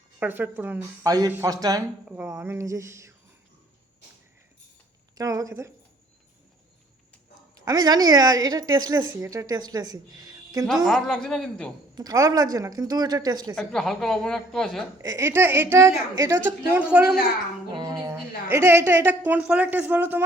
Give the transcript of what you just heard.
Perfect pronounce. I eat first time. বাবা, আমি নিজেই। কেন বাবা খেতে? আমি জানি এটা টেস্টলেসই, এটা টেস্টলেসই, কিন্তু না, খারাপ লাগছে না কিন্তু। খারাপ লাগছে না, কিন্তু এটা টেস্টলেস। একটু হালকা লবণাক্ত আছে। এটা হচ্ছে কোন ফলের মধ্যে? এটা কোন ফলের টেস্ট বলো তোমার?